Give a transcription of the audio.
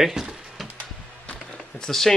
It's the same.